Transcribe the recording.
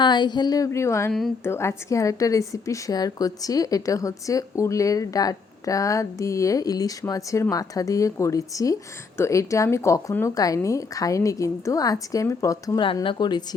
Hi hello everyone, তো আজকে আরেকটা রেসিপি শেয়ার করছি। এটা হচ্ছে উলের ডাঁটা দিয়ে ইলিশ মাছের মাথা দিয়ে করেছি। তো এটা আমি কখনো খাইনি, কিন্তু আজকে আমি প্রথম রান্না করেছি।